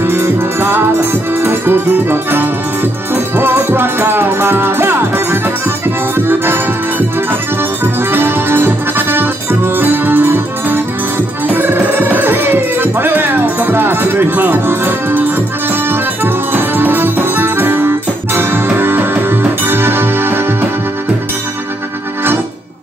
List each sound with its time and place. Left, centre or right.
0.0 s music: right